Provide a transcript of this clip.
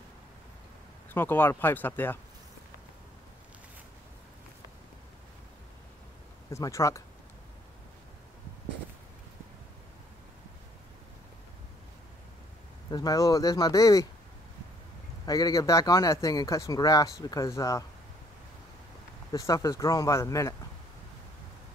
Smoke a lot of pipes up there. There's my truck. There's my baby. I gotta get back on that thing and cut some grass because this stuff is growing by the minute.